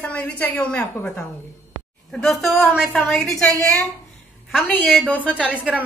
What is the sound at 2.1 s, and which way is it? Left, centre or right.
Speech, centre.